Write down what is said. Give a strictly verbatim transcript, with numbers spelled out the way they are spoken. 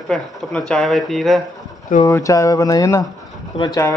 पे तो अपना चाय वाय पी रहे हैं, तो चाय वाय बनाइए ना, तो मैं चाय।